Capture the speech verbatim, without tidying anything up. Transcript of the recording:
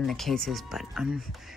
In the cases, but I'm